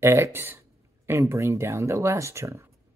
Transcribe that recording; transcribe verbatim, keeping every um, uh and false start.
x and bring down the last term.